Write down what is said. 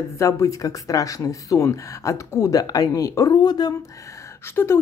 Забыть как страшный сон, откуда они родом. Что-то.